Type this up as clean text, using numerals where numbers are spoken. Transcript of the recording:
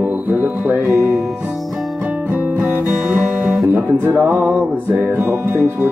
Over the place, and nothing's at all as they had hoped things would.